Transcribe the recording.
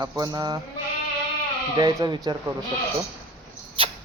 आपण द्यायचा विचार करू शकतो.